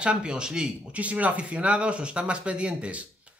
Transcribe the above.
Champions League. Muchísimos aficionados están más pendientes.